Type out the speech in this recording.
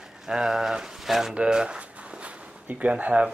And you can have